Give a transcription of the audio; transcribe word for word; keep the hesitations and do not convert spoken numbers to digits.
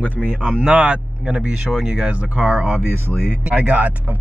With me. I'm not gonna be showing you guys the car, obviously. I got, of